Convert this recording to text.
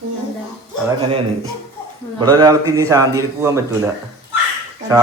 അതങ്ങനെയാണ്. ഇവിടെ ഒരാൾക്ക് ഇനി ശാന്തിയിലേക്ക് പോകാൻ പറ്റൂല.